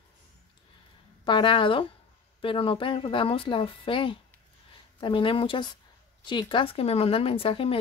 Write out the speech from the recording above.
parado, pero no perdamos la fe. También hay muchas chicas que me mandan mensaje y me